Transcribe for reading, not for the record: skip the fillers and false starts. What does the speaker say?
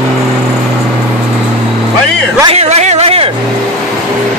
Right here. Right here, right here, right here.